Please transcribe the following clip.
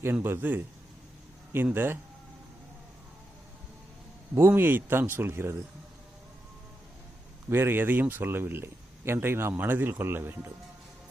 என்பது இந்த பூமியைத்தான் சொல்கிறது, வேறு எதையும் சொல்லவில்லை என்றை நாம் மனதில் கொள்ள வேண்டும்.